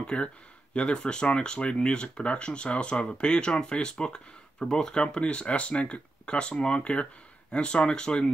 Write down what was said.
Care, the other for Sonic Sladen Music Productions. I also have a page on Facebook for both companies, S&N Custom Lawn Care and Sonic Sladen.